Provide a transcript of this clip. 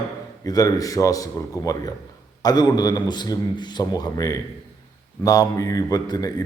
ഇതര വിശ്വാസികൾക്കും അറിയാം. അതുകൊണ്ട് തന്നെ മുസ്ലിം സമൂഹമേ, നാം ഈ വിപത്തിനെ